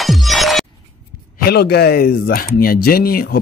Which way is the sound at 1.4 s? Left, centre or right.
Left.